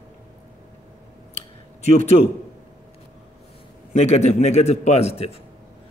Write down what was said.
Tube 2، negative negative positive.